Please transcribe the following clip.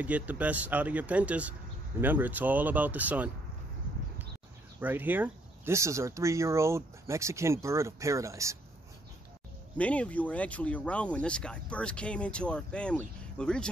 Get the best out of your pentas, remember, it's all about the sun. Right here, this is our 3-year-old Mexican bird of paradise. Many of you were actually around when this guy first came into our family.